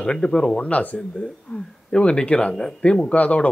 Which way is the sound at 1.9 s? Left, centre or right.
Left.